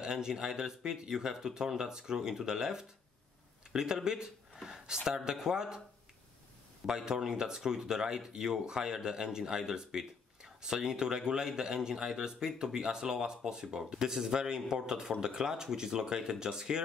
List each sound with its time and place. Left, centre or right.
0.0 s speech: centre
6.9 s speech: centre